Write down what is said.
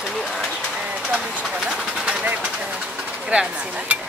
Nu aan. Tommy Chocolat. Grazie mille.